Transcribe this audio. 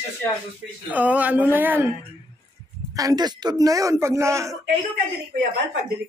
Suspicious. Oh, ano na yan? Understood na yun pag na. Kay ko ka dili Kuya Ban, pag dili.